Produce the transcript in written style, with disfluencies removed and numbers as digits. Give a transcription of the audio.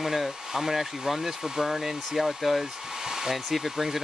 I'm gonna actually run this for burn-in, see how it does, and see if it brings it.